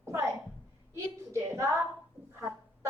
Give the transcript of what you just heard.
prime 이 두 개가 같다.